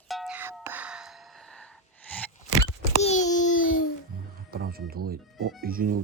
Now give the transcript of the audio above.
아빠랑 좀 누워. 유준이.